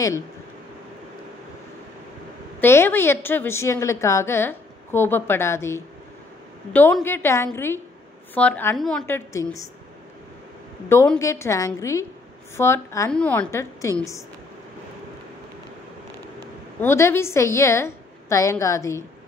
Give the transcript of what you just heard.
Help. தேவையற்ற விஷயங்களுக்காக கோபப்படாதே. Don't get angry for unwanted things. Don't get angry for unwanted things. உதவி செய்ய தயங்காதே.